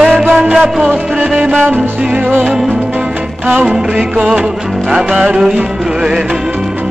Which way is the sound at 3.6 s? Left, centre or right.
Centre.